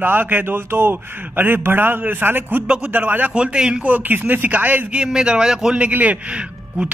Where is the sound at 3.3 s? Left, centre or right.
Right.